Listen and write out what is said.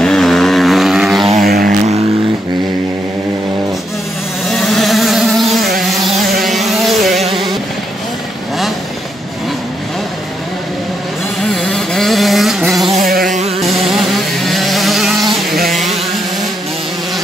(no speech)